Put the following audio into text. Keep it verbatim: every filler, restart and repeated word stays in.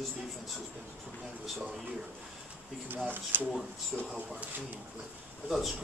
His defense has been tremendous all year. He cannot score and still help our team. But I thought.